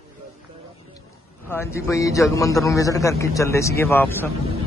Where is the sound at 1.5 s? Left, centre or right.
Centre.